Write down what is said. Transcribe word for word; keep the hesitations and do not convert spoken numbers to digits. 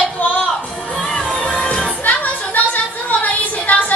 多。待会数到三之后呢，一起大声。